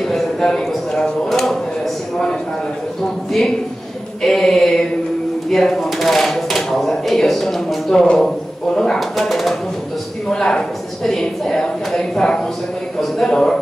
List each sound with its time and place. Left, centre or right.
0.1 s speech: centre
4.2 s speech: centre